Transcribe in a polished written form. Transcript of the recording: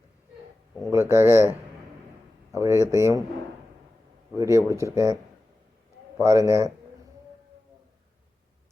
உங்களுக்காக அபிஷேகத்தையும் வீடியோ பிடிச்சிருக்கேன், பாருங்கள்.